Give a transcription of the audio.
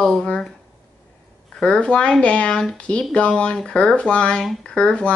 Over, curved line down, keep going, curved line,